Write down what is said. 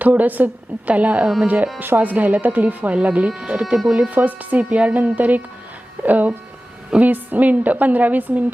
थोडंसं त्याला म्हणजे श्वास घ्यायला तकलीफ व्हायला लागली. तर ते बोलले फर्स्ट CPR नंतर एक 20 मिनटं, 15-20 मिनटं.